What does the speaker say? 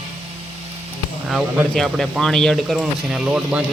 આ ઉપરથી આપણે પાણી એડ કરવાનું છે ને લોટ બાંધવાનો.